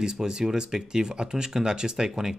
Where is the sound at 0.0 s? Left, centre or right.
Right.